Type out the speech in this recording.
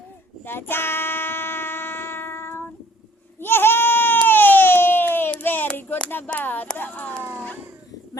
The town. Yay! Very good na bata, ah.